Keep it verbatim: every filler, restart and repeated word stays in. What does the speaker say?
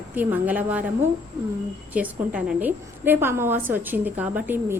ప్రతి మంగళవారము చేసుకుంటానండి. రేపు అమావాస్య వచ్చింది కాబట్టి మీరు.